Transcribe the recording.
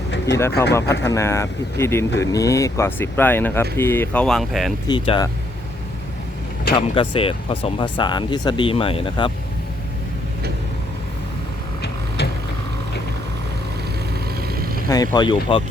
ที่ได้เข้ามาพัฒนาที่ดินผืนนี้กว่า 10 ไร่นะครับ ที่เขาวางแผนที่จะ ทำเกษตรผสมผสานทฤษฎีใหม่นะครับ ให้พออยู่พอ